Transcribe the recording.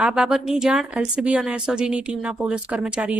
આ બાબતની જાણ એલસીબી અને એસઓજીની ટીમના પોલીસ કર્મચારી.